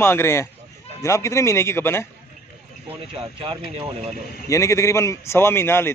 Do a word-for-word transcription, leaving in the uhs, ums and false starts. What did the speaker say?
मांग रहे हैं जनाब, कितने महीने की गबन है? पौने चार, चार महीने होने वाले हैं। यानी कि तकरीबन सवा महीना।